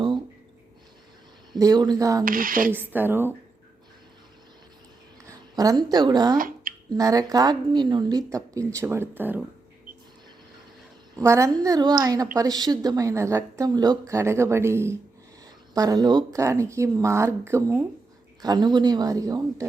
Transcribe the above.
దేవునిగా అంగీకరిస్తారో వారంతా కూడా నరకాగ్ని నుండి తప్పించబడతారు. వారందరూ ఆయన పరిశుద్ధమైన రక్తంలో కడగబడి పరలోకానికి మార్గము కనుగొనే వారిగా ఉంటారు.